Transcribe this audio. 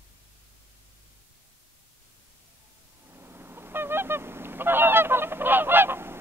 (no speech)